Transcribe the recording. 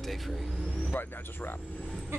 Day 3. Right now, just rap.